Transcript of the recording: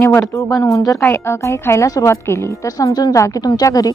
वर्तुळ बनवून जर काही खायला सुरुवात केली तर समजून जा की तुमच्या घरी.